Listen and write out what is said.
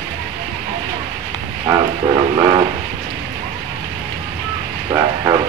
adalah. Bahar.